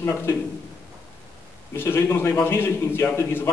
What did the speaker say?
Aktywni. Myślę, że jedną z najważniejszych inicjatyw jest